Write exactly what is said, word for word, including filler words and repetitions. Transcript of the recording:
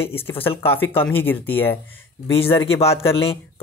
इसकी फसल काफ़ी कम ही गिरती है। बीज दर की बात कर लें।